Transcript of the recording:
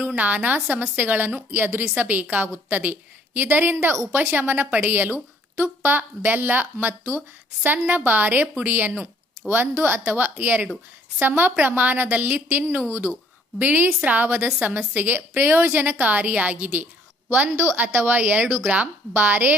ನಾನಾ ಸಮಸ್ಯೆಗಳನ್ನು ಎದುರಿಸಬೇಕಾಗುತ್ತದೆ. ಇದರಿಂದ ಉಪಶಮನ ಪಡೆಯಲು ತುಪ್ಪ, ಬೆಲ್ಲ ಮತ್ತು ಸಣ್ಣ ಬಾರೆ ಪುಡಿಯನ್ನು 1 ಅಥವಾ 2 ಸಮ ಪ್ರಮಾಣದಲ್ಲಿ ತಿನ್ನುವುದು ಬಿಳಿ ಸ್ರಾವದ ಸಮಸ್ಯೆಗೆ ಪ್ರಯೋಜನಕಾರಿಯಾಗಿದೆ. 1 ಅಥವಾ 2 ಗ್ರಾಂ ಬಾರೆ.